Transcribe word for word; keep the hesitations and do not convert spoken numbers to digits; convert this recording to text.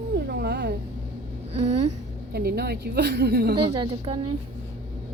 Rong lại. Ừ. Cái này nói chứ vâng. Đây giờ cho con đi.